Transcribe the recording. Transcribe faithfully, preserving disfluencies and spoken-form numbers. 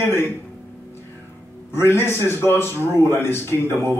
Giving releases God's rule and His kingdom over.